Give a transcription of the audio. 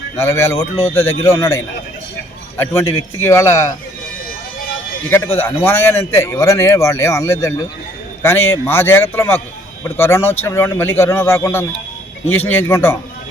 40,000 ఓట్లు దగ్గర ఉన్నాడు ఆయన. అటువంటి వ్యక్తికి ఇవాళ టికెట్ కొద్దిగా అనుమానంగానే అంతే, ఎవరని వాళ్ళు ఏం అనలేదు వాళ్ళు. కానీ మా జాగ్రత్తలో మాకు ఇప్పుడు కరోనా వచ్చినప్పుడు చూడండి, మళ్ళీ కరోనా రాకుండా ఇంజక్షన్ చేయించుకుంటాం.